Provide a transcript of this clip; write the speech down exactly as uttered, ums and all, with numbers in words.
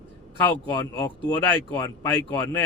เข้าก่อนออกตัวได้ก่อนไปก่อนแน่